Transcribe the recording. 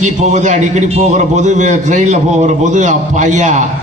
போவது அடிக்கடி போகிற போது, ட்ரெயினில் போகிற போது அப்பா ஐயா.